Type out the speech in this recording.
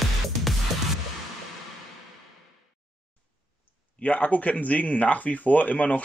Ja, Akkukettensägen nach wie vor immer noch